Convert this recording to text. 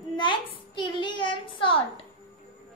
Next, chilli and salt.